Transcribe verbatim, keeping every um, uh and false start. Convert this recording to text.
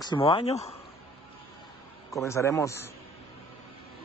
Próximo año comenzaremos.